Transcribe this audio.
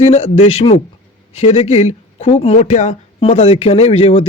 देशमुख हे देखील खूप मोठ्या मताधिक्याने विजयी होते.